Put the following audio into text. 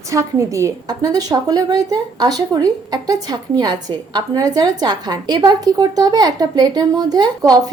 ছাঁকনি দিয়ে। আপনাদের সকলের বাড়িতে আশা করি একটা ছাঁকনি আছে, আপনারা যারা চা খান। এবার কি করতে হবে, একটা প্লেটের মধ্যে কফি।